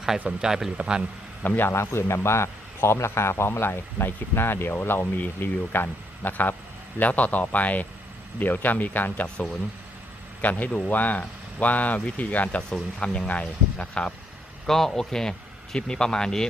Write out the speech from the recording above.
ใครสนใจผลิตภัณฑ์น้ำยาล้างปืนแมมบ้าพร้อมราคาพร้อมอะไรในคลิปหน้าเดี๋ยวเรามีรีวิวกันนะครับ แล้วต่อไป เดี๋ยวจะมีการจัดศูนย์ กันให้ดูว่าวิธีการจัดศูนย์ทำยังไงนะครับ ก็โอเคคลิปนี้ประมาณนี้